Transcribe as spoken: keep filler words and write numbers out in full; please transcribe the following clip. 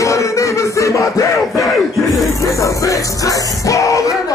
Couldn't even see my damn face. Get the big stick. Ball in the